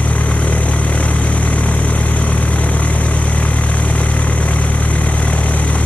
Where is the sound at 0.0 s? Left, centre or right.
Left.